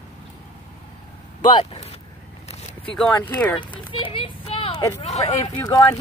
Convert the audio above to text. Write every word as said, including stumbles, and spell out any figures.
But if you go on here, if, if you go on